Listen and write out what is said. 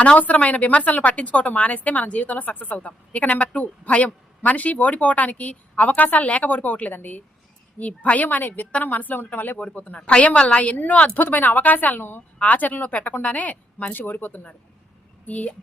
అనవసరమైన విమర్శలను పట్టించుకోవటం మానేస్తే మనం జీవితంలో సక్సెస్ అవుతాం. ఇక నెంబర్ 2, భయం. మనిషి ఓడిపోవటానికి అవకాశాలు లేక ఓడిపోవట్లేదండి. ఈ భయం అనే విత్తనం మనసులో ఉండటం వల్లే ఓడిపోతున్నాడు. భయం వల్ల ఎన్నో అద్భుతమైన అవకాశాలను ఆచరణలో పెట్టకుండానే మనిషి ఓడిపోతున్నాడు. ఈ